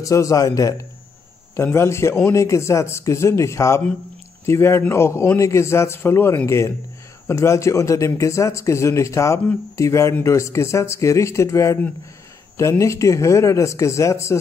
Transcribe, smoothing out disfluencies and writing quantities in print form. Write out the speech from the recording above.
Soo sajen deit: Denn welche ohne Gesetz gesündigt haben, die werden auch ohne Gesetz verloren gehen. Und welche unter dem Gesetz gesündigt haben, die werden durchs Gesetz gerichtet werden. Denn nicht die Hörer des Gesetzes